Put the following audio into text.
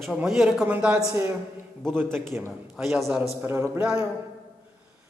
Що мої рекомендації будуть такими. А я зараз переробляю.